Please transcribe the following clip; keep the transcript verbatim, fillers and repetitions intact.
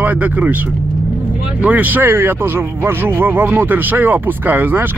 до крыши. Ну и шею я тоже ввожу вовнутрь, шею опускаю, знаешь,